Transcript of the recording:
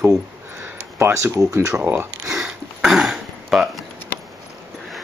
Bicycle controller. But